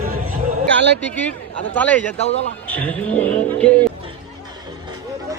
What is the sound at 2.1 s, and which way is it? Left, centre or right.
Speech, left.